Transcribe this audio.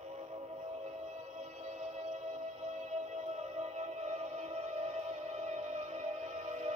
(no speech)